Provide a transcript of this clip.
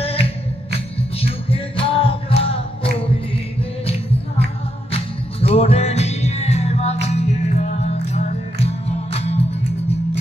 সুখে থাক রাত পরিবেশ না, ধরে নিয়ে বাঁচিয়ে রাখার।